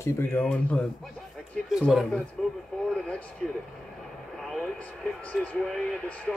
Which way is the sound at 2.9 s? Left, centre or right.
Left.